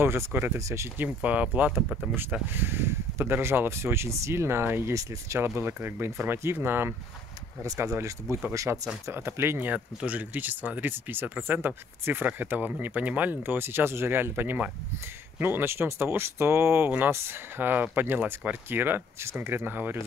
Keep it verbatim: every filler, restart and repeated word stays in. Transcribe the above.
Уже скоро это все ощутим по оплатам, потому что подорожало все очень сильно. Если сначала было как бы информативно, рассказывали, что будет повышаться отопление, тоже электричество на тридцать-пятьдесят процентов. В цифрах этого мы не понимали, то сейчас уже реально понимаем. Ну, начнем с того, что у нас э, поднялась квартира. Сейчас конкретно говорю.